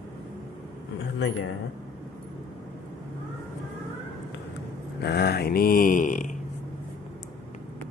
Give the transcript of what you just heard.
Mana ya? Nah, ini.